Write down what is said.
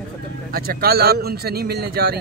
अच्छा, कल आप उनसे नहीं मिलने जा रही?